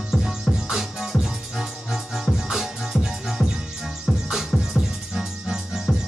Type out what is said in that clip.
(no speech)